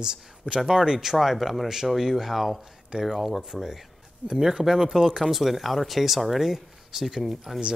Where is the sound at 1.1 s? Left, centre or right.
Centre.